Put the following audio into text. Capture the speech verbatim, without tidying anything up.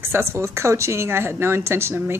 Successful with coaching. I had no intention of making